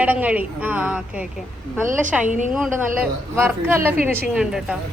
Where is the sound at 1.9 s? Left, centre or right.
Right.